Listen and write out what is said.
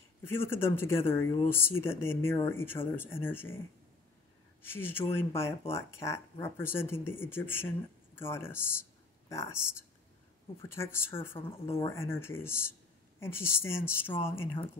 If you look at them together, you will see that they mirror each other's energy. She's joined by a black cat representing the Egyptian goddess, Bast, who protects her from lower energies, and she stands strong in her